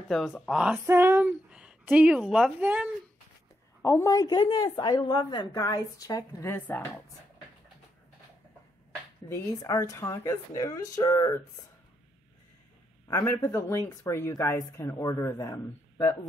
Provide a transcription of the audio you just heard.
Those awesome? Do you love them? Oh my goodness, I love them. Guys, check this out. These are Tonka's new shirts. I'm going to put the links where you guys can order them. But